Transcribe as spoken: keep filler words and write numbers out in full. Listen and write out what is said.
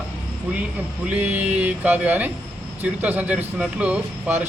పులి పులి కాదు కానీ చిరుత సంచరిస్తున్నట్లు ఫారెస్ట్.